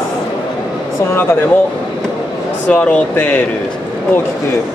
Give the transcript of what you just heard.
その中でもスワローテール、大きく。